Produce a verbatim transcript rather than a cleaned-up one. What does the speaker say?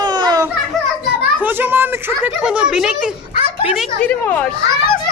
Arkadaşlar ben Kocaman bir köpek balığı. Benekli, benekleri var.